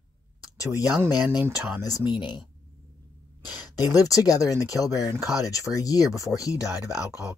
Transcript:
To a young man named Thomas Meany. They lived together in the Kilbarron cottage for a year before he died of alcohol.